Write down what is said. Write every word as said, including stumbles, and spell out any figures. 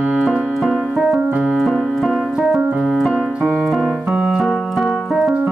(no speech)